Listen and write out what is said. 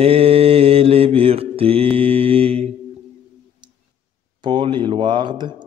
Et liberté. Paul Éluard.